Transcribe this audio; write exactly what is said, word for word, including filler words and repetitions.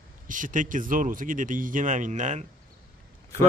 Ishi tekis zo'r bo'lsa, где-то yigirma mingdan.